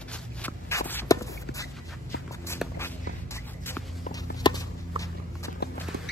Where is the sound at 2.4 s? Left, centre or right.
Centre.